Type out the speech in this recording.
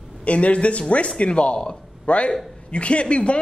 And there's this risk involved, right? You can't be vulnerable.